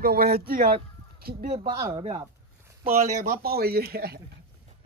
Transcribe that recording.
ကဝဲဟဲစံၣ်ဂၤ ခံဘ့ၣ်ဘၣ်လီၤမ့ၢ်, ပၢလဲၤဘၣ်ပီၢ်ဝဲယဲ.